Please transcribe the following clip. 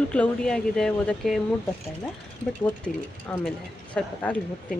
Cloudy ಆಗಿದೆ, ಓದೋಕ್ಕೆ mood ಬರ್ತಾಯಿಲ್ಲ, ಬಟ್ ಓದ್ತೀನಿ ಆಮೇಲೆ, ಸ್ವಲ್ಪ ಹೊತ್ತಾಗಲಿ ಓದ್ತೀನಿ.